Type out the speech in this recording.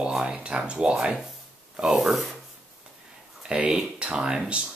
Y times y over 8 times